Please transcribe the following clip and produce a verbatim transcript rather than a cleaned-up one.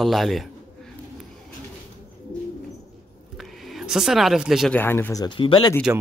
الله عليه. أساسا أنا عرفت ليش الريحاني فسد في بلدي جنبه.